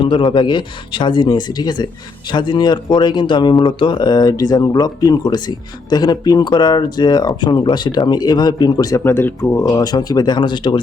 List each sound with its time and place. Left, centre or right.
0.0 s speech: left